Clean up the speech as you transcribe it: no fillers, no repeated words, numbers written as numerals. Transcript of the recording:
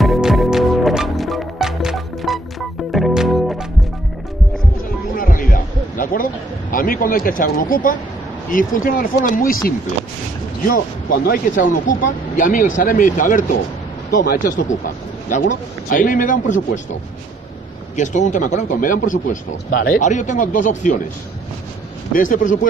Una realidad, ¿de acuerdo? A mí cuando hay que echar un ocupa, y funciona de forma muy simple. Yo, cuando hay que echar un ocupa, y a mí el Sareb me dice: "Alberto, toma, echa este ocupa", ¿de acuerdo? Sí. Ahí me da un presupuesto, que es todo un tema económico, me da un presupuesto. Vale. Ahora yo tengo dos opciones. De este presupuesto.